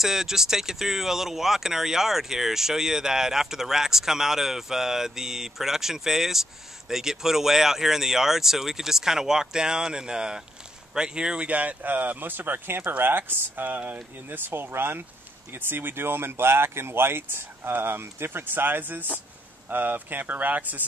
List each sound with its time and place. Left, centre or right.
0.0 s speech: centre
11.4 s speech: right